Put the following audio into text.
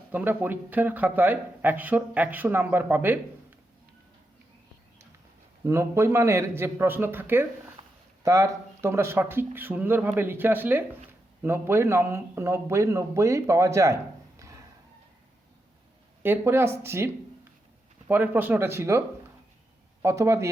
তোমরা পরীক্ষার খাতায় 100-র 100 নাম্বার পাবে। 90 মানের যে প্রশ্ন থাকে তার তোমরা সঠিক সুন্দরভাবে লিখে আসলে 90-এর 90-এই পাওয়া যায়। এরপরে আসছি, পরের প্রশ্নটা ছিল অথবা দিয়ে।